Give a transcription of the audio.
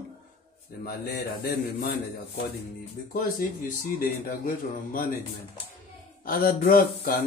the malaria, then we manage accordingly. Because if you see the integration of management, other drug can.